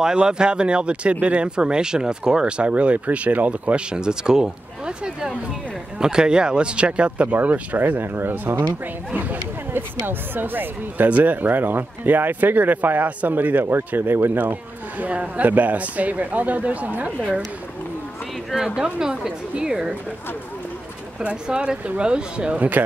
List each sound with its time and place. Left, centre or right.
0.0 s speech: centre
3.9 s speech: centre; by 8.6 s right
9.1 s speech: right
11.1 s speech: right
15.0 s speech: right
18.5 s speech: centre
21.2 s speech: right